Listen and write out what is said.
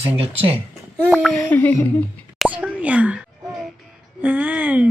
생겼지? 응. 수야. 응.